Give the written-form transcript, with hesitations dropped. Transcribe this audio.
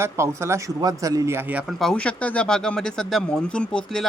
पावसाला सुरुवात झालेली आहे. आपण पाहू शकता ज्या भागामध्ये सध्या मान्सून पोचलेला.